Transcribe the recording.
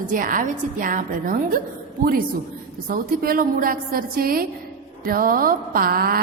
જે આવે છે ત્યાં આપણે રંગ પૂરીશું. તો સૌથી પહેલો મૂળાક્ષર છે ટપાલ.